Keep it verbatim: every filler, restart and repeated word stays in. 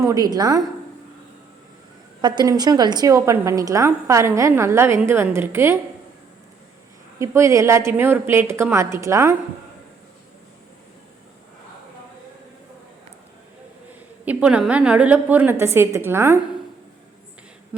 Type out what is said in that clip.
மூடிடலாம். பத்து நிமிஷம் கழித்து ஓப்பன் பண்ணிக்கலாம். பாருங்கள், நல்லா வெந்து வந்திருக்கு. இப்போ இது எல்லாத்தையுமே ஒரு பிளேட்டுக்கு மாற்றிக்கலாம். இப்போ நம்ம நடுவில் பூரணத்தை சேர்த்துக்கலாம்.